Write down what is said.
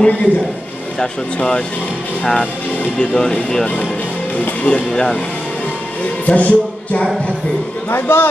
406 7 ED দল ED 404 থাকবে।